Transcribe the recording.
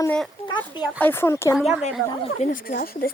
Капець. Айфон кинув. Я вибрала. Він сказав, що десь.